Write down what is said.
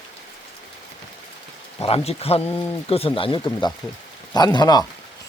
바람직한 것은 아닐 겁니다. 단 하나.